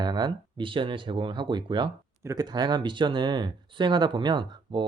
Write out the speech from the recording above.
다양한 미션을 제공을 하고 있고요. 이렇게 다양한 미션을 수행하다 보면 뭐